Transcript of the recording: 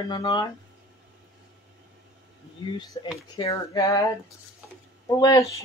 Tonight. Use and care guide. Bless.